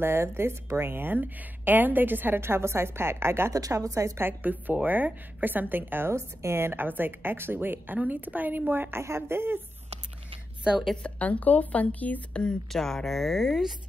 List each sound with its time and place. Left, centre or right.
0.0 s a woman's voice: right
4.2 s a woman's voice: right
9.0 s a woman's voice: right
11.0 s a woman's voice: left
12.7 s speech: centre